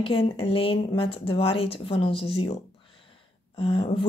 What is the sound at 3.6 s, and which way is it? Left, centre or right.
Speech, left.